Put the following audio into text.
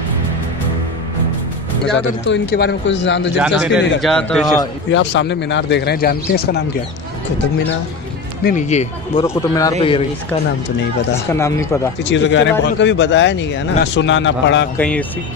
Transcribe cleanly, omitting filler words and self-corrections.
ज़्यादातर तो इनके बारे में कुछ जानते नहीं। ज़्यादातर ये आप सामने मीनार देख रहे हैं, जानते हैं इसका नाम क्या है? कुतुब मीनार। नहीं, ये वो तो कुतुब मीनार तो ये रही। इसका नाम तो नहीं पता। इसका नाम नहीं पता। इसी चीज़ों के बारे में कभी बताया नहीं गया ना, ना सुना ना पढ़ा कहीं ऐसी।